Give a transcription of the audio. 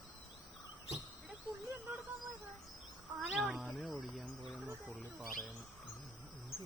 ആന ഓടിക്കാൻ പോയെന്നാ പുള്ളി പറയുന്നു.